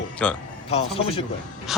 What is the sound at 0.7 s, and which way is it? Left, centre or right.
Speech, centre.